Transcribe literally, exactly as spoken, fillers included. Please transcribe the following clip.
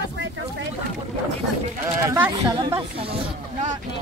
Aspetta, aspetta. Abbassalo, abbassalo. No.